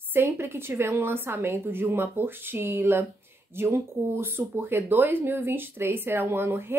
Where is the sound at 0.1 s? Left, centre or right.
Right.